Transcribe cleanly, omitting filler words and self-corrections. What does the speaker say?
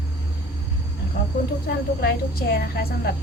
ขอบคุณทุกท่านทุกไลค์ทุกแชร์นะคะสำหรับ